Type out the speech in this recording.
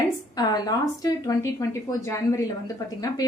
Last 2024 ஜான்வரியில் வந்து பார்த்தீங்கன்னா பே.